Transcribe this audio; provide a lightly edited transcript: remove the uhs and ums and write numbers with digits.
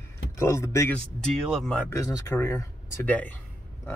Closed the biggest deal of my business career today.